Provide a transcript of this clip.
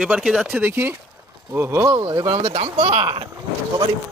এবার কে যাচ্ছে দেখি। ওহো, এবার আমাদের ডাম্পার সবারই।